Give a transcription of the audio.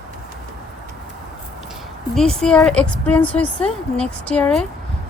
This year experience হয়েছে, next ইয়ারে।